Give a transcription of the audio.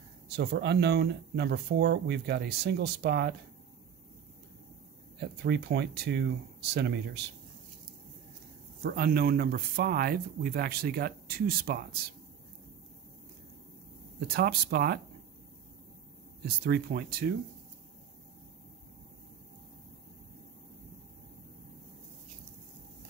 So for unknown number 4, we've got a single spot at 3.2 centimeters. For unknown number 5, we've actually got two spots. The top spot is 3.2.